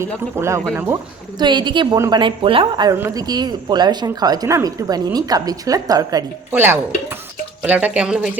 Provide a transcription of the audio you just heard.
একটু পোলাও বানাবো। তো এইদিকে বোন বানায় পোলাও, আর অন্যদিকে পোলাওয়ের সঙ্গে খাওয়ার জন্য আমি একটু বানিয়ে নিই কাবলি ছোলার তরকারি। পোলাওটা কেমন হয়েছে?